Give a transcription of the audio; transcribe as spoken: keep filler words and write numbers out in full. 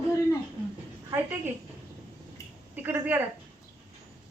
घरी नाही. हाय ते की तिकडेच गेल्यात.